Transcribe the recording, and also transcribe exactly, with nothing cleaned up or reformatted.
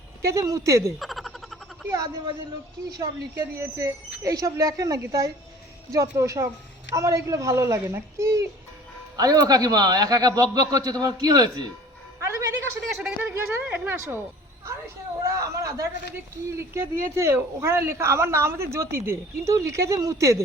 লিখেছে মুতে দে। কি আজে বাজে লোক, কি সব লিখে দিয়েছে, এইসব লেখে নাকি? তাই যত সব, আমার এগুলো ভালো লাগে না কি। আরে ও কাকিমা, একা একা বক বক করছে, তোমার কি হয়েছে? আর তুমি এদিকে আসো, এদিকে আসো, দেখে কি হয়েছে, এখানে আসো। আরে সে ওরা আমার আধার কার্ডে যে কি লিখে দিয়েছে, ওখানে লেখা আমার নাম হচ্ছে জ্যোতি দে, কিন্তু লিখেছে মুতে দে।